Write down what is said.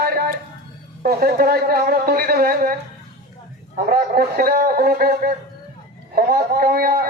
তো সেই প্রাইজটা আমরা তুলে দেবেন। আমরা কোটশিলা ব্লকের সমাজ কামিয়া।